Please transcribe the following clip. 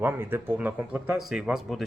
Вам йде повна комплектація, і у вас буде.